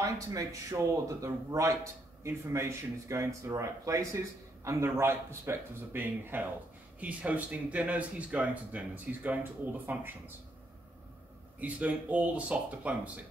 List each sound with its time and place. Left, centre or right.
0.0 s speech: right
11.6 s speech: right